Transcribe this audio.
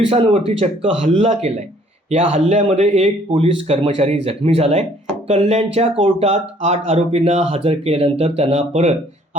पोलिसांवरती चक्क हल्ला केलाय. या हल्ल्यामध्ये एक पोलीस कर्मचारी जखमी झालाय. कल्याणच्या कोर्टात 8 आरोपींना हजर केल्यानंतर त्यांना परत.